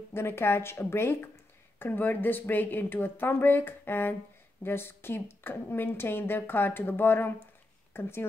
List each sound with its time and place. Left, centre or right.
0.1 s a woman's voice: left